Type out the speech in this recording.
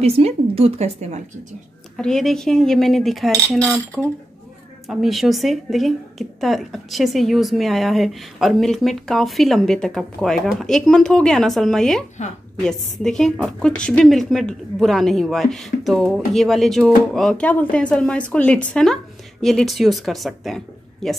इसमें दूध का इस्तेमाल कीजिए। और ये देखिए, ये मैंने दिखाए थे ना आपको मीशो से, देखिए कितना अच्छे से यूज़ में आया है। और मिल्कमेड काफ़ी लंबे तक आपको आएगा। एक मंथ हो गया ना सलमा ये? हाँ। यस, देखें, और कुछ भी मिल्कमेड बुरा नहीं हुआ है। तो ये वाले जो क्या बोलते हैं सलमा इसको, लिड्स है ना, ये लिड्स यूज़ कर सकते हैं। यस।